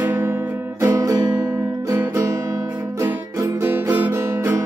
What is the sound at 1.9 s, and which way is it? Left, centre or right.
Music, right.